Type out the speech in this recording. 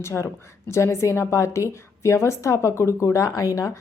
Janasena party వ్యవస్థాపకుడు కూడా అయిన.